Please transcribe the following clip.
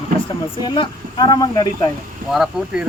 Customers ಎಲ್ಲ ಆರಾಮಾಗಿ ನಡೀತಾ ಇದೆ. ವಾರ ಪೂರ್ತಿ.